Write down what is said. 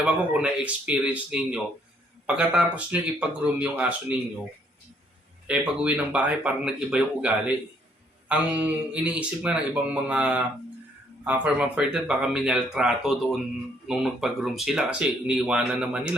Ewan ko kung na-experience ninyo, pagkatapos nyo ipag-groom yung aso ninyo, eh pag-uwi ng bahay parang nag-iba yung ugali. Ang iniisip nga ng ibang mga fur mom fur dad, baka minaltrato doon nung nagpag-groom sila kasi iniiwanan naman nila.